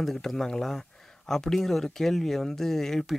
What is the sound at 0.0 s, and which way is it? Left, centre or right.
Speech, centre.